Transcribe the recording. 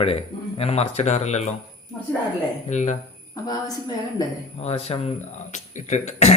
ഇങ്ങനെ മറിച്ചിടാറില്ലല്ലോ. മറിച്ചിടാറില്ലേ? ഇല്ല. അപ്പൊ ആവശ്യം വേഗണ്ടേ? വശം ഇട്ടിട്ട്.